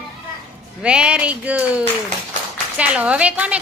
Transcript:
Very good. ચાલો, હવે કોને?